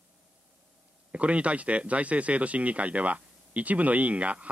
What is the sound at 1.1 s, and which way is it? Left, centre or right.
A man's voice, right.